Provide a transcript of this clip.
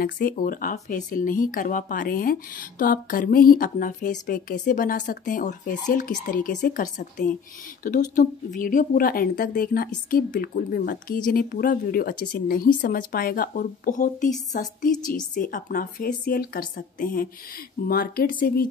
से और आप फेशियल नहीं करवा पा रहे हैं तो आप घर में ही अपना फेस पैक कैसे बना सकते हैं और फेशियल किस तरीके से कर सकते हैं। तो दोस्तों वीडियो पूरा एंड तक देखना, स्किप बिल्कुल भी मत कीजिए, नहीं पूरा वीडियो अच्छे से नहीं समझ पाएगा। और बहुत ही सस्ती चीज़ से अपना फेशियल कर सकते हैं, मार्केट से भी।